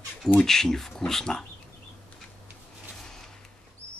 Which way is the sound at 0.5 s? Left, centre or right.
Centre.